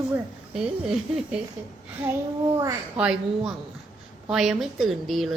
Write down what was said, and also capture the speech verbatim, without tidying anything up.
เออ ใครง่วง พลอยง่วงพลอยยังไม่ตื่นดีเลย